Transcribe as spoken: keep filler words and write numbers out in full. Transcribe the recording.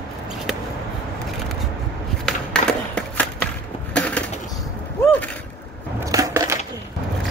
Woo!